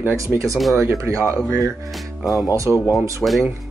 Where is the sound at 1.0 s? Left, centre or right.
Right.